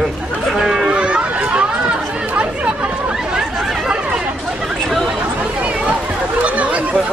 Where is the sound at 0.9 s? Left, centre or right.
Right.